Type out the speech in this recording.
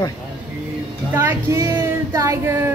Thank you, Tiger.